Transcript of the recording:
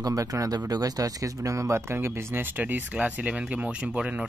Welcome back to another video guys. तो आज के इस वीडियो में बात करेंगे business studies class 11 के most important.